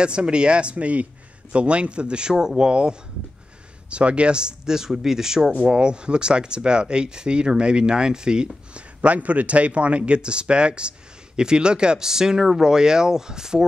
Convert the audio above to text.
Had somebody ask me the length of the short wall, so I guess this would be the short wall. Looks like it's about 8 feet or maybe 9 feet. But I can put a tape on it and get the specs. If you look up Suhner Royale 4